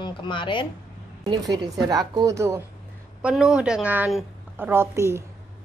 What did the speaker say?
Kemarin ini freezer aku tuh penuh dengan roti.